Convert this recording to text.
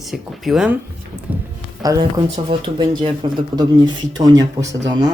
Kupiłem, ale końcowo tu będzie prawdopodobnie fitonia posadzona.